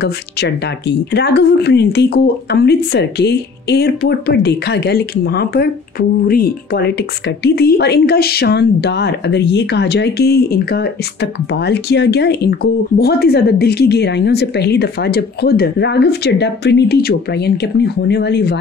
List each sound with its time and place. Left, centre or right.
0.0 s speech: left